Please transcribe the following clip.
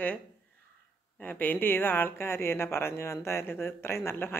Paint ചെയ്ത ആൾക്കാർ തന്നെ പറഞ്ഞു, എന്തായാലും ഇത് ഇത്രയും നല്ല.